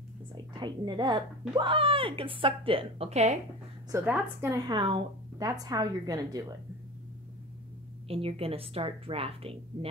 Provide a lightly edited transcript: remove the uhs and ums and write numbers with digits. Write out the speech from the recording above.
As I tighten it up, what? It gets sucked in, okay? So that's how you're gonna do it. And you're gonna start drafting.